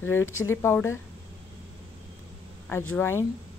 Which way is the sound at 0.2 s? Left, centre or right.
Left.